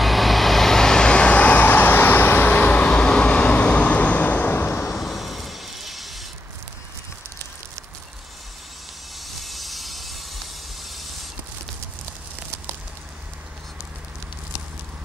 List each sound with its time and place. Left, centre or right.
0.0 s vehicle: centre; by 4.8 s left
4.8 s a sound: centre
9.2 s vehicle: centre